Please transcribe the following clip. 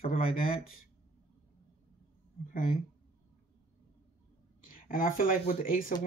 Something like that. Okay. And I feel like with the Ace of